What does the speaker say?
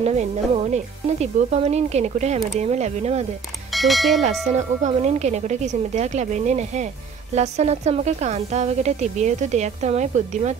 වෙන්නම ඕනේ. තිබූ පමණින් කෙනෙකුට හැමදේම ලැබෙනවද? රූපය ලස්සන වූ පමණින් කෙනෙකුට කිසිම දෙයක් ලැබෙන්නේ නැහැ. ලස්සනත් සමග කාන්තාවකට තිබිය යුතු දෙයක් තමයි බුද්ධිමත්.